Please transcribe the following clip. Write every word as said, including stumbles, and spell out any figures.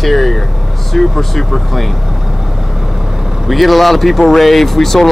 Interior, super, super clean. We get a lot of people rave. We sold